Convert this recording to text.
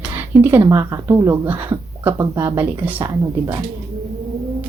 Hindi ka na makakatulog kapag babalik ka sa ano, 'di ba?